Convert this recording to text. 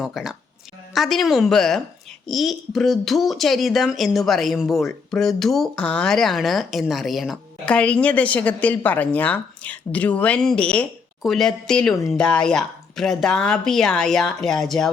നോക്കണം. അതിനു മുമ്പ് ഈ പൃഥുചരിതം എന്ന് പറയുമ്പോൾ പൃഥു ആരാണ് എന്നറിയണം. കഴിഞ്ഞ ദശകത്തിൽ പറഞ്ഞ ധ്രുവന്റെ കുലത്തിലുണ്ടായ പ്രതാപിയായ രാജാവ്.